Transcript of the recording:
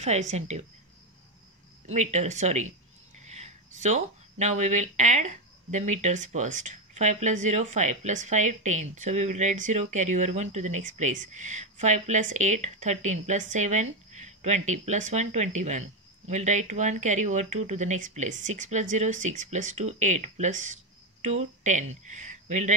5 centimeter, sorry. So now we will add the meters first. 5 plus 0, 5 plus 5, 10. So we will write 0, carry over 1 to the next place. 5 plus 8, 13 plus 7, 20 plus 1, 21. We'll write 1, carry over 2 to the next place. 6 plus 0, 6 plus 2, 8 plus 2, 10. We'll write